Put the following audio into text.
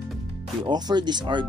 They offer this